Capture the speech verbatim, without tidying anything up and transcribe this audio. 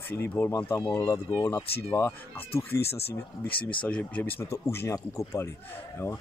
Filip Holman tam mohl dát gól na tři dva a v tu chvíli jsem si, bych si myslel, že, že bychom to už nějak ukopali. Jo?